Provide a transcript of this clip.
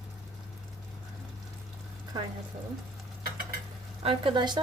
Kaynatalım. Arkadaşlar.